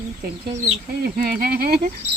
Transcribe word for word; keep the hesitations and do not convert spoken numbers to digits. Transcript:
Cần chơi dùng thế.